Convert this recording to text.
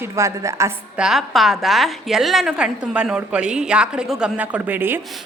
ಆಶೀರ್ವಾದದ ಹಸ್ತ, ಪಾದ ಎಲ್ಲನೂ ಕಣ್ತುಂಬ ನೋಡ್ಕೊಳ್ಳಿ. ಯಾವ ಕಡೆಗೂ ಗಮನ ಕೊಡಬೇಡಿ.